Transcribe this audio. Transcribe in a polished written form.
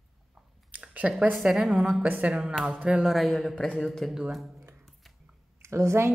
Cioè questo era in uno e questo era in un altro, e allora io li ho presi tutti e due. Lo segno.